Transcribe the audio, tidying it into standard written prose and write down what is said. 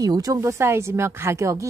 요 정도 사이즈면 가격이